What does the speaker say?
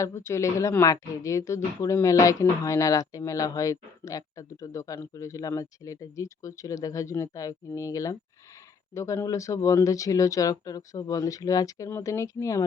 তারপর চলে গেলাম মাঠে, যেহেতু দুপুরে মেলা এখানে হয় না, রাতে মেলা হয়। একটা দুটো দোকান খুলেছিল, আমার ছেলেটা জিদ করছিলো দেখার জন্য, তাই ওকে নিয়ে গেলাম। দোকানগুলো সব বন্ধ ছিল, চড়ক টরক সব বন্ধ ছিল। আজকের মতন এখানেই আমার।